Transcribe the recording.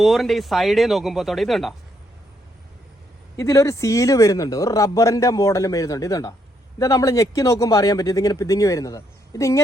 ഡോറിന്റെ ഈ സൈഡിൽ നോക്കുമ്പോൾ ഇത് കണ്ടോ, ഇതിലൊരു സീല് വരുന്നുണ്ട്, ഒരു റബ്ബറിന്റെ മോഡലും വരുന്നുണ്ട്. ഇതുണ്ടോ, ഇത് നമ്മൾ ഞെക്കി നോക്കുമ്പോൾ അറിയാൻ പറ്റും ഇതിങ്ങനെ പിതുങ്ങി വരുന്നത്. ഇതിങ്ങനെ.